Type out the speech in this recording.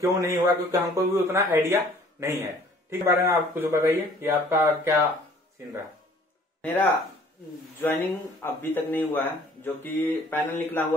क्यों नहीं हुआ, क्योंकि हमको भी उतना आइडिया नहीं है। ठीक है, बारे में आप कुछ बताइए कि आपका क्या सीन रहा। मेरा ज्वाइनिंग अभी तक नहीं हुआ है, जो कि पैनल निकला हुआ।